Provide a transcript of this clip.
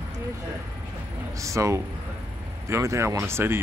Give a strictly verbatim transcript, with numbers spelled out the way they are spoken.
So the only thing I want to say to you.